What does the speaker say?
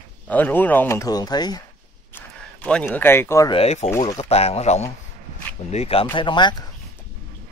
Ở núi non mình thường thấy có những cái cây có rễ phụ rồi cái tàn nó rộng, mình đi cảm thấy nó mát.